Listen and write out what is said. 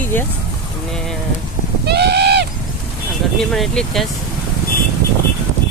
છે અને આ ગરમી પણ એટલી જ છે.